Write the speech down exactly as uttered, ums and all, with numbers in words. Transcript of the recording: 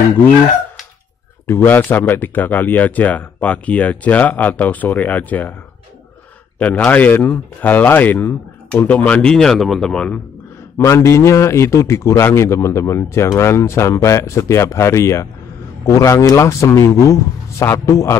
Minggu dua sampai tiga kali aja, pagi aja atau sore aja. Dan lain, hal lain untuk mandinya teman-teman, mandinya itu dikurangi teman-teman, jangan sampai setiap hari ya. Kurangilah seminggu satu.